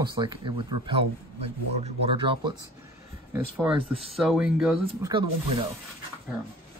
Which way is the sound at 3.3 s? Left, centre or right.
Centre.